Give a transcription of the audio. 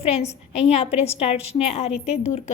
Friends, અહીંયા આપણે સ્ટાર્ચને આ રીતે દૂર.